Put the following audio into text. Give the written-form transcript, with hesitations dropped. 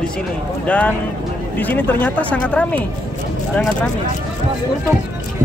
Di sini dan di sini ternyata sangat ramai, sangat ramai. Untuk